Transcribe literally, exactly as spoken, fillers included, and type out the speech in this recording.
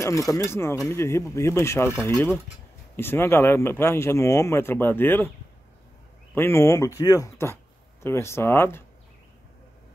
No caminho assim não, caminho de riba, riba inchado pra riba. Ensina a galera, pra gente no ombro, é trabalhadeira. Põe no ombro aqui, ó, tá atravessado.